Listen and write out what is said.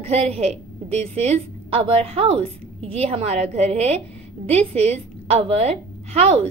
घर है। This is our house. ये हमारा घर है। This is our house.